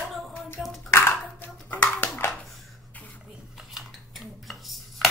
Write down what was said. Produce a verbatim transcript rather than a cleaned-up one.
Hold on, I got the car, I got the car. Two pieces.